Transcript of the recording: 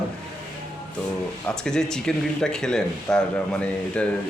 তো আজকে যে চিকেন গ্রিলটা খেলেন তার মানে এটার